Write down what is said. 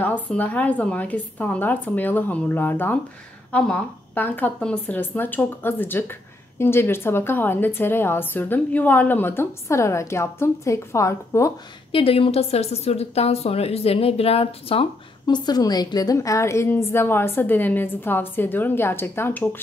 Aslında her zamanki standart mayalı hamurlardan ama ben katlama sırasında çok azıcık ince bir tabaka halinde tereyağı sürdüm. Yuvarlamadım, sararak yaptım. Tek fark bu. Bir de yumurta sarısı sürdükten sonra üzerine birer tutam mısır unu ekledim. Eğer elinizde varsa denemenizi tavsiye ediyorum. Gerçekten çok